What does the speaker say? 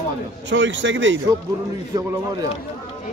Çok yüksek değil. Çok burnu yüksek olan var ya.